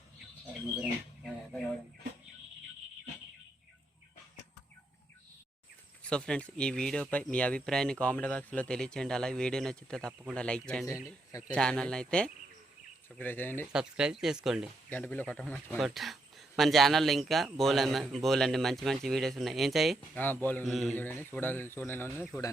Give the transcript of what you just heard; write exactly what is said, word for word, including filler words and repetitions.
So friends, ఈ వీడియోపై మీ అభిప్రాయాన్ని కామెంట్ బాక్స్లో తెలియచేయండి. అలాగే వీడియో నచ్చితే తప్పకుండా లైక్ చేయండి, ఛానల్ అయితే సబ్స్క్రైబ్ చేయండి, సబ్స్క్రైబ్ చేసుకోండి. గంట బిల్లు కొట్టడం. కొట్ట మన ఛానల్లో ఇంకా బోల్ బోల్ అన్ని మంచి మంచి వీడియోస్ ఉన్నాయి. ఏం చేయి? బోల్ చూడండి, చూడాలి, చూడండి, చూడండి.